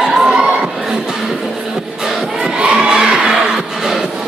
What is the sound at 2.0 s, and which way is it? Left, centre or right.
Crowd, centre.